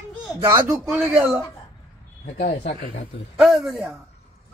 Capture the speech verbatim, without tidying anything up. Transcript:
दादू कुठे गेला? हे काय साखर खातोय? ए बऱ्या.